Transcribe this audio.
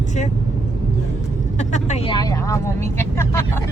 છે. યા, મમ્મી કે.